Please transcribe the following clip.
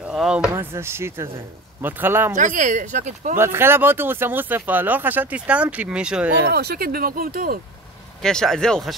יואו, מה זה ה shit הזה? בהתחלה אמרו שקד, שקד פה? בהתחלה באוטובוס אמרו שרפה, לא חשבתי סתם כי מישהו. או, שקד במקום טוב. כן, זהו, חשבתי.